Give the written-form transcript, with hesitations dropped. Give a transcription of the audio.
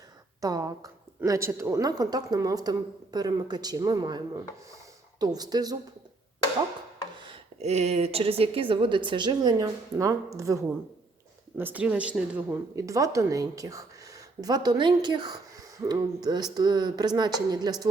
Так, значить, на контактному автоперемикачі ми маємо товстий зуб, так, через який заводиться живлення на двигун, на стрілочний двигун. І два тоненьких. Два тоненьких призначені для створення.